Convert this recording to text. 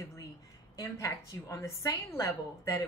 Impact you on the same level that it